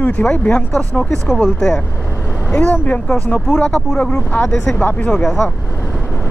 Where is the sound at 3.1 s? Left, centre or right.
Centre.